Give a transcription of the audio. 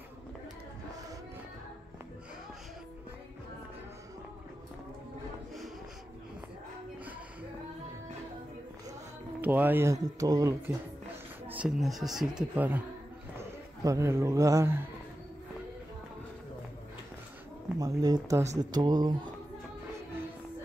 Toallas, de todo lo que se necesite para el hogar, maletas, de todo.